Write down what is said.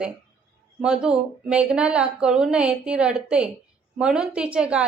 मधू मेघनाला कळू नये ती रडते म्हणून तिचे गाल.